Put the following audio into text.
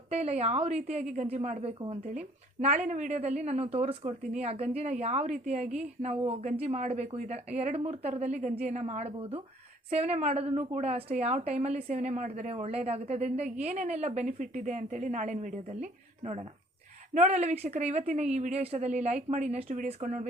ಗೊತ್ತೇ ಇಲ್ಲ ಯಾವ ರೀತಿಯಾಗಿ ಗಂಜಿ ಮಾಡಬೇಕು ಅಂತೇಳಿ. ನಾಳಿನ ವಿಡಿಯೋದಲ್ಲಿ ನಾನು ತೋರಿಸ್ಕೊಡ್ತೀನಿ ಆ ಗಂಜಿನ ಯಾವ ರೀತಿಯಾಗಿ ನಾವು ಗಂಜಿ ಮಾಡಬೇಕು. 2-3 ಥರದಲ್ಲಿ ಗಂಜಿಯನ್ನು ಮಾಡ್ಬೋದು. ಸೇವನೆ ಮಾಡೋದನ್ನು ಕೂಡ ಅಷ್ಟೇ, ಯಾವ ಟೈಮಲ್ಲಿ ಸೇವನೆ ಮಾಡಿದ್ರೆ ಒಳ್ಳೆಯದಾಗುತ್ತೆ, ಅದರಿಂದ ಏನೇನೆಲ್ಲ ಬೆನಿಫಿಟ್ ಇದೆ ಅಂತೇಳಿ ನಾಳಿನ ವಿಡಿಯೋದಲ್ಲಿ ನೋಡೋಣ. ನೋಡಲ್ಲ ವೀಕ್ಷಕರೇ, ಇವತ್ತಿನ ಈ ವಿಡಿಯೋ ಇಷ್ಟದಲ್ಲಿ ಲೈಕ್ ಮಾಡಿ, ಇನ್ನಷ್ಟು ವೀಡಿಯೋಸ್ಗಳು ನೋಡಬೇಕು.